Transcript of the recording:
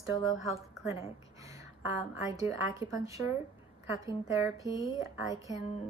Stolo Health Clinic. I do acupuncture, cupping therapy. I can